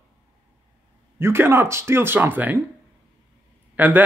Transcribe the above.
You cannot steal something and